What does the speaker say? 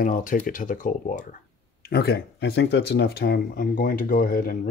And I'll take it to the cold water. Okay, I think that's enough time. I'm going to go ahead and